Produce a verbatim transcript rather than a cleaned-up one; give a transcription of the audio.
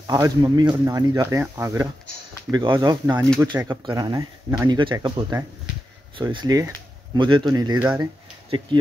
आज मम्मी और नानी जा रहे हैं आगरा, because of नानी को चेकअप कराना है, नानी का चेकअप होता है, सो इसलिए मुझे तो नहीं ले जा रहे हैं। चिक्की।